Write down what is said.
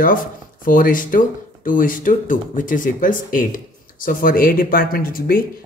Of 4:2:2, which is equals 8. So for A department it will be